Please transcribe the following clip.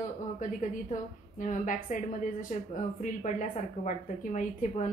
कधी कधी इथं बॅक साईडमध्ये जसे फ्रिल पडल्यासारखं वाटतं किंवा इथे पण.